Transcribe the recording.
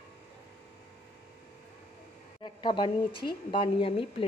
একটা বানিয়েছি, বানিয়ে আমি প্লেট।